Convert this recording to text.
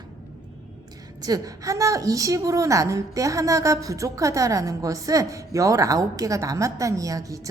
즉 하나 20으로 나눌 때 하나가 부족하다라는 것은 19개가 남았다는 이야기죠.